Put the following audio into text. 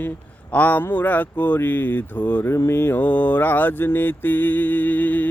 আমরা করি ধর্মীয় রাজনীতি।